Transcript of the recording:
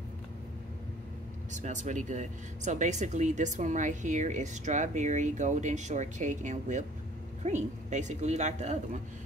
Smells really good. So basically this one right here is strawberry golden shortcake and whipped cream, basically like the other one.